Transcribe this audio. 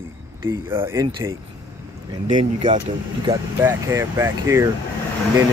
the intake, and then you got the back half back here, and then.